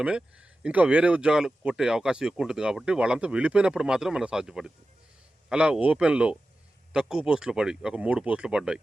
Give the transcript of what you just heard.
ఇంకా వేరే ఉద్యోగాలు కొట్టే అవకాశం ఎక్కువ ఉంటుంది కాబట్టి వాళ్ళంతా వెళ్ళిపోయినప్పుడు మాత్రం మనకు సాధ్యపడుతుంది. అలా ఓపెన్లో తక్కువ పోస్టులు పడి ఒక 3 పోస్టులు పడ్డాయి.